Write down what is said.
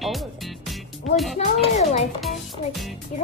All of it. Well, it's not really a life hack. Like, you